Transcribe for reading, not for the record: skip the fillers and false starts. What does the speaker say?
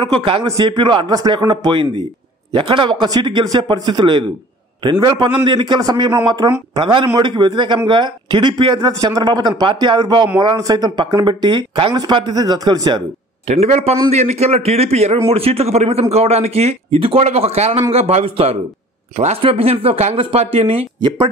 వరకు కాంగ్రెస్ ఏపీలో అడ్రస్ లేకుండా పోయింది. ఎక్కడా ఒక్క సీటు గెలిచే పరిస్థితి లేదు. 2019 ఎన్నికల సమయంలో మాత్రం ప్రధాని మోడీకి వ్యతిరేకంగా టీడీపీ అధినేత చంద్రబాబు తన పార్టీ ఆవిర్భావ మూలాలను సైతం పక్కన పెట్టి కాంగ్రెస్ పార్టీతో జతకలిశారు. 2019 ఎన్నికల్లో టీడీపీ 23 సీట్లకు పరిమితం కావడానికి ఇది కూడా ఒక కారణంగా భావిస్తారు. రాష్ట్ర విభజనతో కాంగ్రెస్ పార్టీని ఇప్పటి